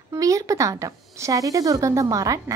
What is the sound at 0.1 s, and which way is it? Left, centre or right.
A woman's voice, right.